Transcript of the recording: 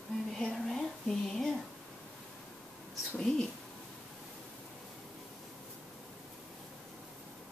Move your head around. Yeah. Sweet.